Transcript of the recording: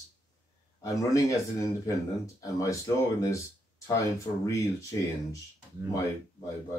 I'm running as an independent, and my slogan is "Time for Real Change." My